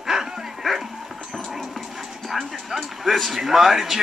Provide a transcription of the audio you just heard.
This is mighty.